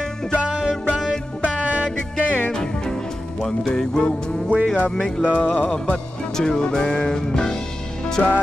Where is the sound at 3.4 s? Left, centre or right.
Centre.